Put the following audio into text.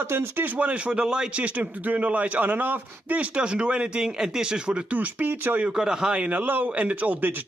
Buttons. This one is for the light system to turn the lights on and off. This doesn't do anything, and this is for the two speeds, so you've got a high and a low, and it's all digital.